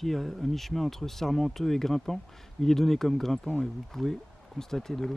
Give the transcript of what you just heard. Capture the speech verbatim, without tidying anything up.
À mi-chemin entre sarmenteux et grimpant. Il est donné comme grimpant et vous pouvez constater de loin.